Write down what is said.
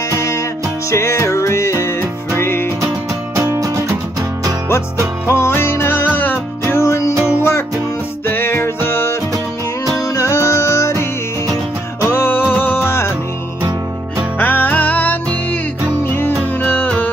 Can't share it free. What's the point of doing the work unless there's a community? Oh, I need community.